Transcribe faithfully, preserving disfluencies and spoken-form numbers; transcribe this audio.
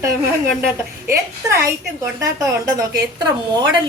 കൊണ്ടാട്ടം എത്ര ഐറ്റം കൊണ്ടാട്ടം ഉണ്ടെന്ന് നോക്കി, എത്ര മോഡൽ.